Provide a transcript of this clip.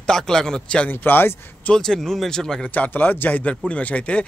তাক লাগানো challenging price চলছে নূর ম্যানশন মার্কেটের চারতলা জাহিদ ভাইয়ের পূর্ণিমা শাড়িতে।